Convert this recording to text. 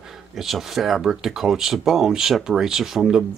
It's a fabric that coats the bone, separates it from the